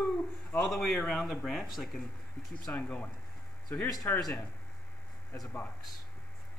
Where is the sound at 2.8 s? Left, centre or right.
Left.